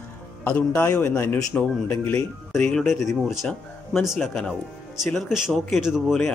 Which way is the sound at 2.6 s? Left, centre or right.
Centre.